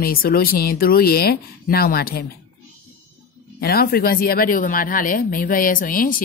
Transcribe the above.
တွေဆိုလို့ရှိရင်သူတို့ရဲ့နောက်မှာထည့်မယ်။အဲ့တော့ frequency adverb တွေကိုဘယ်မှာထားလဲ။ Main verb ရဲ့ဆိုရင်